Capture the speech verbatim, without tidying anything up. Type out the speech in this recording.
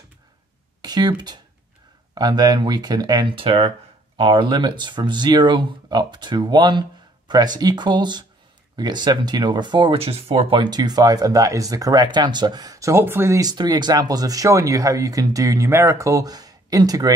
Cubed, and then we can enter our limits from zero up to one, press equals. We get seventeen over four, which is four point two five, and that is the correct answer. So hopefully these three examples have shown you how you can do numerical integration.